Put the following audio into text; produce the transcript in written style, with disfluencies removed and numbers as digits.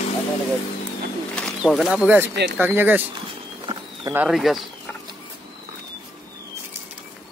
Apa ini guys? Wah, kenapa guys? Kakinya guys. Kena ri guys.